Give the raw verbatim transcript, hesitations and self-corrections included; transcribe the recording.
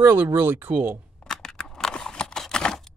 Really, really cool.